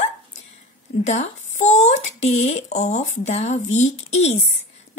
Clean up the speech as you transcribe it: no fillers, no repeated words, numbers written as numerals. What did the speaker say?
The fourth day of the week is.